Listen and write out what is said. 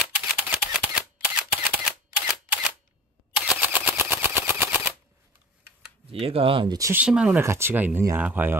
얘가 이제 70만 원의 가치가 있느냐 과연.